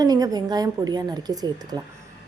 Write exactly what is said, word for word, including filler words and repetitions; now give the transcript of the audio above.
நீங்கள் வெங்காயம் பொடியாக நறுக்கி சேர்த்துக்கலாம்.